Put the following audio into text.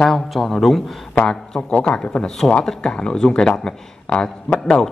Sao cho nó đúng, và có cả cái phần là xóa tất cả nội dung cài đặt này, bắt đầu.